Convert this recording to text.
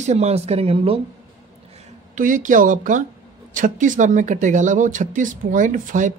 से माइनस करेंगे हम लोग तो ये क्या होगा आपका 36 बार में कटेगा, लगभग 36.5।